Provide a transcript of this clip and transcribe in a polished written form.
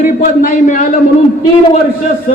मंत्रीपद नाही मिळालं म्हणून 3 वर्ष.